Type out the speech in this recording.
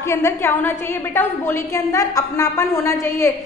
के अंदर क्या होना चाहिए बेटा? उस बोली के अंदर अपनापन होना चाहिए।